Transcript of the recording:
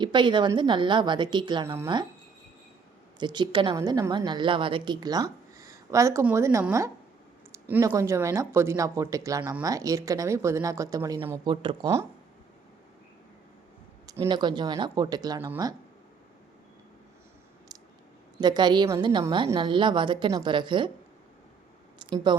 இப்போ இதை வந்து நல்லா வதக்கிக்கலாம். நம்ம இந்த சிக்கனை வந்து நம்ம நல்லா வதக்கிக்கலாம். வதக்கும் போது நம்ம இன்னும் கொஞ்சம் வேணால் புதினா போட்டுக்கலாம். நம்ம ஏற்கனவே புதினா கொத்தமல்லி நம்ம போட்டிருக்கோம். இன்னும் கொஞ்சம் வேணால் போட்டுக்கலாம். நம்ம இந்த கறியை வந்து நம்ம நல்லா வதக்கின பிறகு இப்போ